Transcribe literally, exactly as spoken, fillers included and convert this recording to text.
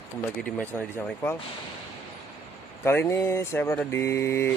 Kembali lagi di my channel di Iqbal. Kali ini saya berada di